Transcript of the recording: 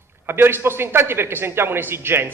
Abbiamo risposto in tanti perché sentiamo un'esigenza.